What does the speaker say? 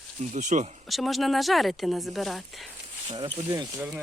Ну то що? Ще можна нажарити, назбирати. Зараз подивимося, верне.